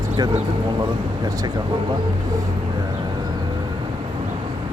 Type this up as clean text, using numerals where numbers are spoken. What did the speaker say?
Dikkat edip onların gerçek anlamda.